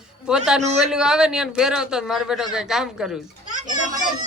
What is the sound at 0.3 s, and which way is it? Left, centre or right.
A man's voice, centre.